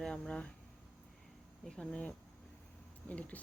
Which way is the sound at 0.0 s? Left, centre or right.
Centre.